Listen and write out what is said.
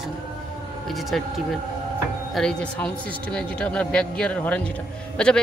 এই যে চারটি বেল। আর এই যে সাউন্ড সিস্টেমের যেটা আপনার ব্যাক গিয়ারের হরেন যেটা, আচ্ছা।